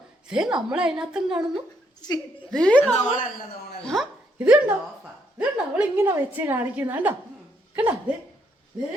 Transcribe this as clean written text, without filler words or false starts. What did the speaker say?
ദേ നമ്മളതിനകത്തും കാണുന്നു. ദേ ആ, ഇത് കണ്ടോ, ഇത് കണ്ടോ, അവളിങ്ങനെ വെച്ച് കാണിക്കുന്ന കണ്ടോ, കണ്ടോ? ദേ, ദേ.